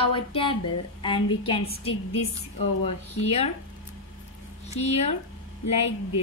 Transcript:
Our table, and we can stick this over here, here, like this.